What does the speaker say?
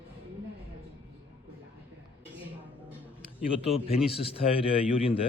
이것도 베니스 스타일의 요리인데.